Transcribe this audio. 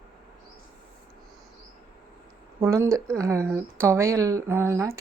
உளுந்து துவையல்னால்.